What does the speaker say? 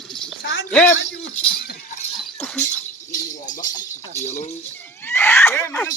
ஏ. ஏ.